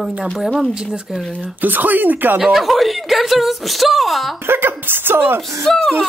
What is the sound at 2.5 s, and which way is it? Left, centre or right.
A woman's voice, centre.